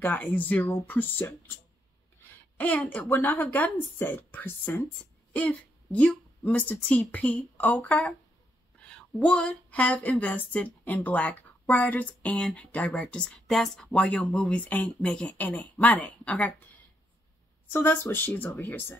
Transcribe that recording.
Got a 0%. And it would not have gotten said percent if you, Mr. TP, okay, would have invested in black writers and directors. That's why your movies ain't making any money, okay? So that's what she's over here saying.